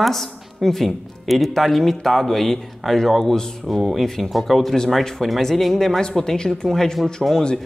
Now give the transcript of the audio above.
Mas, enfim, ele está limitado aí a jogos, enfim, qualquer outro smartphone, mas ele ainda é mais potente do que um Redmi Note 11,